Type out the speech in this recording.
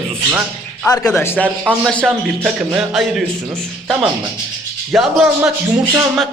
Mevzusuna. Arkadaşlar, anlaşan bir takımı ayırıyorsunuz. Tamam mı? Yavru almak, yumurta almak.